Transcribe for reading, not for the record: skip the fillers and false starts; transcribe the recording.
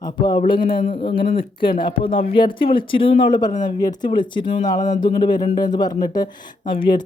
അപ്പോൾ അവളിങ്ങനെ ഇങ്ങനെ നിൽക്കുകയാണ്. അപ്പോൾ നവ്യടുത്തി വിളിച്ചിരുന്നു എന്ന് അവൾ പറഞ്ഞു. നവ്യടുത്തി വിളിച്ചിരുന്നു, നാളെ നന്ദു ഇങ്ങോട്ട് വരുന്നുണ്ട് എന്ന് പറഞ്ഞിട്ട് നവ്യടുത്തി.